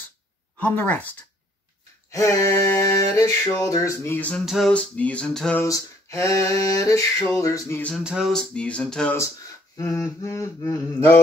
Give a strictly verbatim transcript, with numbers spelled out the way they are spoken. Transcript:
Hum the rest. Head, shoulders, knees and toes, knees and toes. Head, shoulders, knees and toes, knees and toes. Mm-hmm, no.